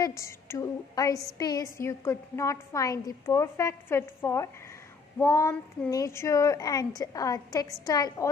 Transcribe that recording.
To a space you could not find the perfect fit for warmth, nature and a textile.